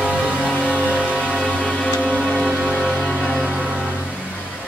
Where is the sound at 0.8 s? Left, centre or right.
Right.